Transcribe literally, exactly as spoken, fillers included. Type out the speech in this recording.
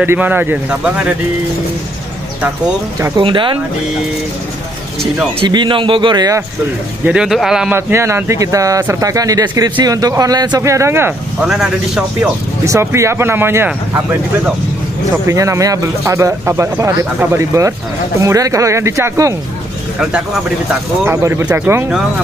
Di mana aja nih? Cabang ada di Cakung. Cakung dan di Cibinong. Cibinong Bogor ya. Betul. Jadi untuk alamatnya nanti kita sertakan di deskripsi. Untuk online shopnya ada nggak? Online ada di Shopee, Om. Di Shopee apa namanya? Abadi Bird, Om. Shopee-nya namanya Aba, aba, aba, apa, Abadi Bird. Kemudian kalau yang di Cakung? Kalau Cakung Abadi Bird Cakung. Abadi Bird Cakung. Cibinong.